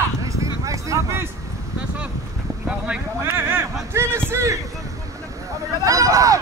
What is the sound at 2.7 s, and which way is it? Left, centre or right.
Boat, centre.